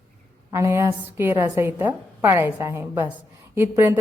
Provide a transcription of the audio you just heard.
आणि हा स्क्वेअर असा इथं पाडायचा आहे. बस, इथपर्यंत.